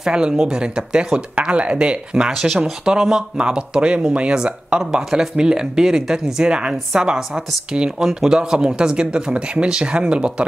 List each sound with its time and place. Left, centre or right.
0.0 s speech: centre
2.3 s speech: centre
2.8 s speech: centre